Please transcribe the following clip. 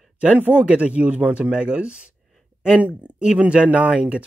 Gen 4 gets a huge bunch of Megas. And even Gen 9 gets